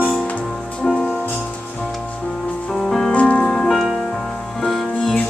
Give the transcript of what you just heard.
You